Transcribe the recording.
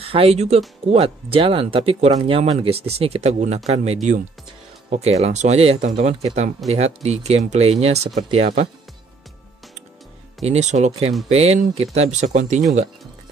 High juga kuat, jalan, tapi kurang nyaman guys. Di sini kita gunakan medium. Oke, langsung aja ya teman-teman, kita lihat di gameplaynya seperti apa. Ini solo campaign, kita bisa continue nggak?